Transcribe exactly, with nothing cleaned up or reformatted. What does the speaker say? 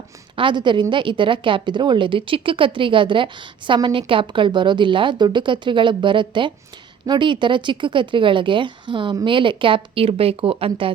ಆದುದರಿಂದ ಈ ಥರ ಕ್ಯಾಪ್ ಇದ್ದರೆ ಒಳ್ಳೆಯದು. ಚಿಕ್ಕ ಕತ್ರಿಗಾದರೆ ಸಾಮಾನ್ಯ ಕ್ಯಾಪ್ಗಳು ಬರೋದಿಲ್ಲ, ದೊಡ್ಡ ಕತ್ರಿಗಳಿಗೆ ಬರುತ್ತೆ. ನೋಡಿ, ಈ ಥರ ಚಿಕ್ಕ ಕತ್ರಿಗಳಿಗೆ ಮೇಲೆ ಕ್ಯಾಪ್ ಇರಬೇಕು ಅಂತ.